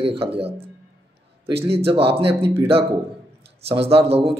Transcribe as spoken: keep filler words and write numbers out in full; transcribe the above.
खाली हाथ। तो इसलिए जब आपने अपनी पीड़ा को समझदार लोगों।